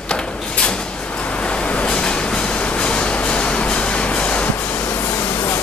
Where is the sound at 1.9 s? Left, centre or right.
Left.